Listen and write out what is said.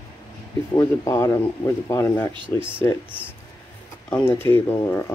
Before the bottom, where the bottom actually sits on the table or